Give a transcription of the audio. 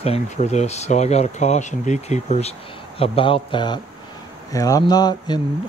Thing for this, so I got to caution beekeepers about that. And I'm not in.